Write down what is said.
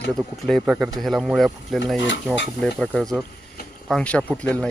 तर कुठल्याही प्रकारच्या ह्याला मुळ्या फुटलेल्या नाही आहेत किंवा कुठल्याही प्रकारचं फांगशा फुटलेलं नाही.